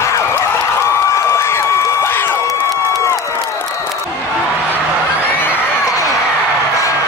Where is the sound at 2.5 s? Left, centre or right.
Left.